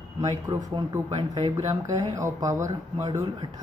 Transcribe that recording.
Microphone 2.5 ग्राम का है और पावर मॉड्यूल।